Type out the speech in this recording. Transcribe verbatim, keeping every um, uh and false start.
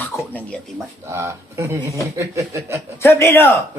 Ako nang giatiman. Ah. Sabi.